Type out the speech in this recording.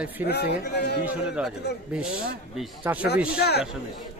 ফিনিশিংয়ে? 20 হলে দেওয়া যাবে। 20? 20। 420। 420।